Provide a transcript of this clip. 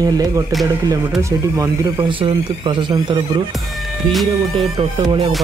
ହେଲେ 1-1.5 କିଲୋମିଟର, ସେଇଠି ମନ୍ଦିର ପ୍ରଶାସନ ତରଫରୁ ଫ୍ରିରେ ଗୋଟେ ଟୋଟୋ ଭଳିଆ।